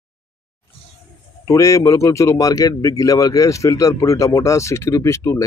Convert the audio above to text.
Today Molakalchuru market big level grades filter pudi tomato 60 rupees to.